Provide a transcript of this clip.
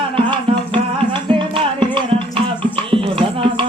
நானம் தானே நானே நன்னா.